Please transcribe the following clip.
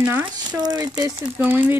Not sure what this is going to